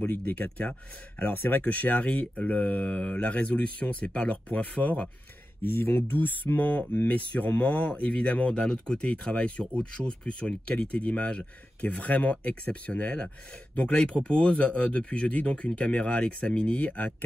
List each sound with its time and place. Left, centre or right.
0.0 s speech: left
1.3 s speech: left
1.6 s speech: left
5.6 s speech: left